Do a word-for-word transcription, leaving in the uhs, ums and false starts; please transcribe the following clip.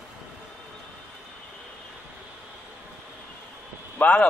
బాగా.